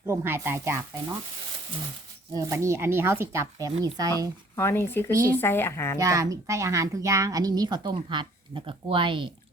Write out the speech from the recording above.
ล้มหายตายจากไปเนาะ เออบัดนี้อันนี้เฮาสิจับแบบนี้ใส่ ห่อนี่สิคือสิใส่อาหารจ้ะ จ้ามีใส่อาหารทุกอย่าง อันนี้มีข้าวต้มผัดแล้วก็กล้วย